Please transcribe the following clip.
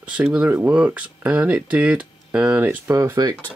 See whether it works, and it did, and it's perfect.